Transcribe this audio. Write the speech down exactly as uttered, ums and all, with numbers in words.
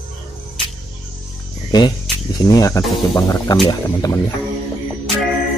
Oke, di sini akan saya coba ngerekam ya teman-teman ya.